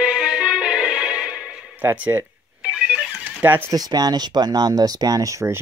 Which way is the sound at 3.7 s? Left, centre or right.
Right.